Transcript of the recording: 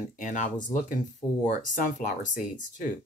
And I was looking for sunflower seeds too.